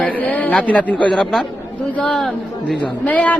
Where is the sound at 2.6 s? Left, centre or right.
Centre.